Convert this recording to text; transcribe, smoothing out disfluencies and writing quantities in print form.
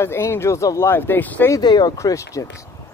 Angels of Life. They say they are Christians.